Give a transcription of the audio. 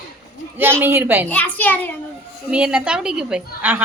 જો આ મિહિરભાઈ ને, મિહિરને તો આવડી ગયું ભાઈ. આ.